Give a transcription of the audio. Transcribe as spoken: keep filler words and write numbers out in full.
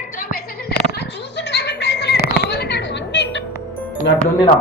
Message చేస్తున్నా, చూస్తున్నా, reply ఇస్తలేడు, కావాలన్నాడు అన్ని. అట్లుంది నా.